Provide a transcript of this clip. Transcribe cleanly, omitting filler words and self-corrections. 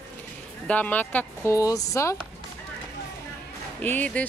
Da marca Cosa. E deixa